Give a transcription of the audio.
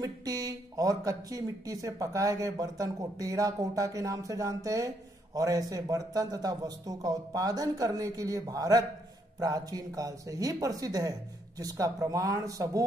मिट्टी और कच्ची मिट्टी से पकाए गए बर्तन को टेराकोटा के नाम से जानते हैं और ऐसे बर्तन तथा वस्तु का उत्पादन करने के लिए भारत प्राचीन काल से ही प्रसिद्ध है, जिसका प्रमाण